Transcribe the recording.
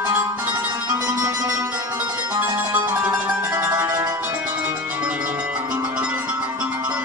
(no speech)